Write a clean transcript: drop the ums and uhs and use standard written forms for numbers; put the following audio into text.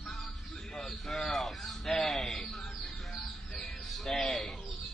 Good girl. Stay. Stay.